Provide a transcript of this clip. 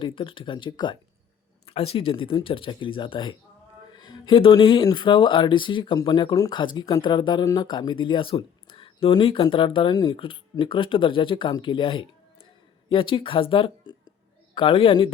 इतर ठिकाणचे काय, अशी जनतेतून चर्चा केली जात आहे. हे दोन्हीही इन्फ्रा व RDC कंपन्याकडून खाजगी कंत्राटदारांना कामे दिली असून दोन्ही कंत्राटदारांनी निकृष्ट दर्जाचे काम केले आहे. याची खासदार काळगे यांनी.